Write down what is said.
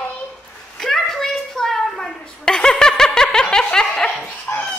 Can I please play on my new Switch?